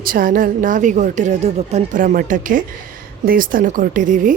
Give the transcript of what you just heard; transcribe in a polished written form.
Channel. ನಾವೀಗ ಹೊರಟಿರೋದು ಬಪ್ಪನ್ಪುರ ಮಠಕ್ಕೆ, ದೇವಸ್ಥಾನಕ್ಕೆ ಹೊರಟಿದ್ದೀವಿ.